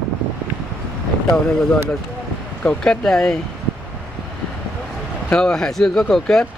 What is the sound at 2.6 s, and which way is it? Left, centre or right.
Speech, centre.